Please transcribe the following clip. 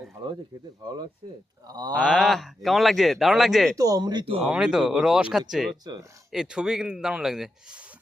ভালো হয়েছে খেতে, ভালো লাগছে। আহ, কেমন লাগছে? দারুণ লাগছে। অমৃত অমৃত। অমৃত, রস খাচ্ছে। এই ছবি কিন্তু দারুণ লাগছে।